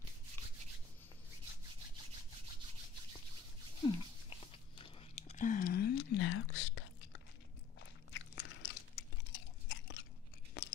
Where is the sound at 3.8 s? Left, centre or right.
Centre; by 7.2 s left.